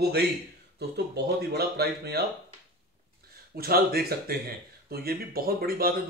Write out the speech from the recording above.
हो गई दोस्तों, बहुत ही बड़ा प्राइस में आप उछाल देख सकते हैं। तो ये भी बहुत बड़ी बात है।